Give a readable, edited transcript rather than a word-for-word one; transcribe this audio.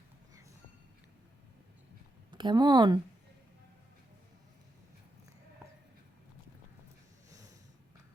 কেমন?